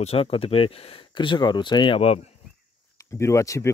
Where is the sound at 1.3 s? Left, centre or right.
Left.